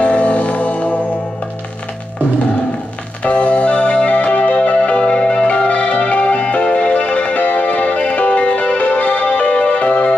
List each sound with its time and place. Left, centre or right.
0.0 s music: left
3.3 s music: left